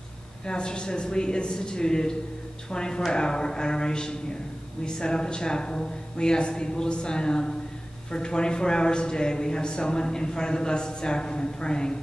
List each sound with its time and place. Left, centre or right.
0.5 s speech: left